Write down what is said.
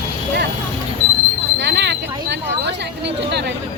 నానా, అక్కడ రోషన్ అక్కడి నుంచి ఉంటారండి.